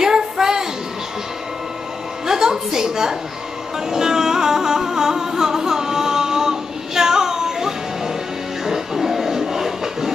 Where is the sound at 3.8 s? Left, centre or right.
Centre.